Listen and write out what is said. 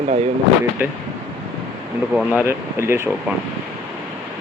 Highway കയറിയിട്ട് ഇങ്ങോട്ട് പോന്നാൽ വലിയൊരു ഷോപ്പാണ്.